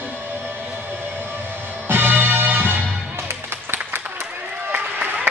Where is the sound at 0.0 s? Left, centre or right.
Right.